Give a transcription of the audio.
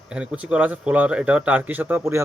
এখানে কুচি করা আছে, ফোলার, এটা টার্কিশ হাতা, পরি।